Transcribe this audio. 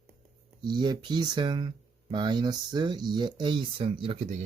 2의 b승 마이너스 2의 a승 이렇게 되겠죠.